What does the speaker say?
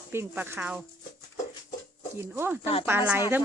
ปิ้งปลาขาว กิน โอ้ ทั้งปลาไหลทั้ง